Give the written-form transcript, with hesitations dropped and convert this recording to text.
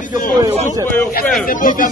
Yo voye yo fè l.